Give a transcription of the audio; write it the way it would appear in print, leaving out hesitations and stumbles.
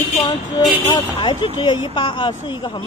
双支，材质只有一把啊，是一个很。